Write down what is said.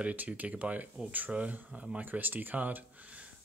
32 gigabyte Ultra micro SD card.